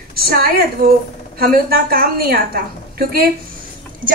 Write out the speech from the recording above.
शायद वो हमें उतना काम नहीं आता, क्योंकि।